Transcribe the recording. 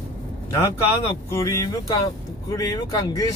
中のクリーム感ぎっ。